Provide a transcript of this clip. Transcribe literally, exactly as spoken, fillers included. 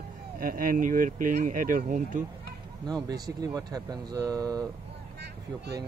And you were playing at your home too. No, basically what happens, uh, if you're playing.